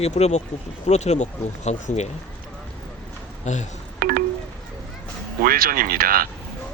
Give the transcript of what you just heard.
뿌려 먹고 부러뜨려 먹고 강풍에. 아휴. 우회전입니다.